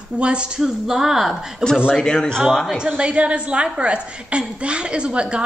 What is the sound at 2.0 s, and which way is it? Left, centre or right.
Speech, centre.